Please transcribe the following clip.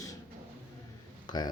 Kaya.